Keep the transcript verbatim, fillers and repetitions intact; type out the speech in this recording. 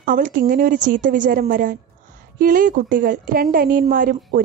അവൾക്കിങ്ങനെ ഒരു ചീത്ത വിചാരം വരാൻ? ഇളയ കുട്ടികൾ രണ്ടനിയന്മാരും.